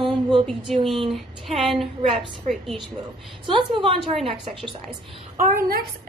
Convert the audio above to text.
We'll be doing 10 reps for each move. So let's move on to our next exercise. Our next